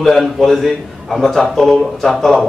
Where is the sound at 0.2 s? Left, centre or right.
Centre.